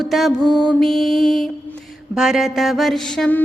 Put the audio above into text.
భూమి భరతవర్షం.